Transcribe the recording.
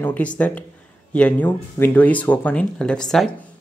Notice that a new window is open in left side.